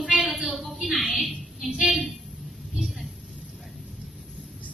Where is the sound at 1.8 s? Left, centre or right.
Centre.